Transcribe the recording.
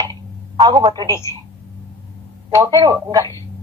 Haa gubatu dhiisi. Yookiin gali.